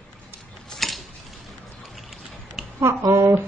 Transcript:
Uh-oh.